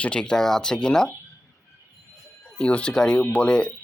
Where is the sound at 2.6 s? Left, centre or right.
Centre.